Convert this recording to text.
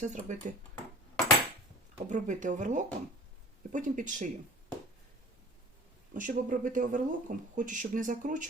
Це зробити, обробити оверлоком і потім підшию. Ну, щоб обробити оверлоком, хочу, щоб не закручувати.